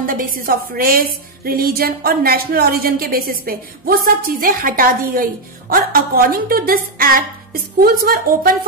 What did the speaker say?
The basis of race, religion और national origin के basis पे, वो सब चीजें हटा दी गई। और according to this act schools were open.